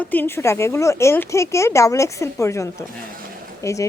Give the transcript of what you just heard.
300 টাকা। এগুলো এল থেকে XXL পর্যন্ত। এই যে।